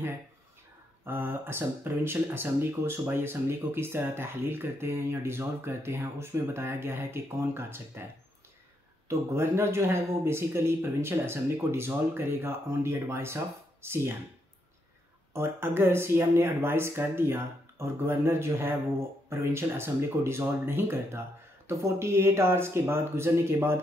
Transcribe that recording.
है provincial assembly को, सूबाई असम्बली को किस तरह तहलील करते हैं या डिज़ोल्व करते हैं, उसमें बताया गया है कि कौन कर सकता है। तो गवर्नर जो है वो basically provincial assembly को डिज़ोल्व करेगा on the advice of CM, और अगर सीएम ने एडवाइस कर दिया और गवर्नर जो है वो प्रोविंशियल असम्बली को डिज़ोल्व नहीं करता तो 48 आवर्स के बाद गुजरने के बाद।